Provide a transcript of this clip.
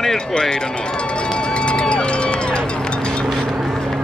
His way tonight.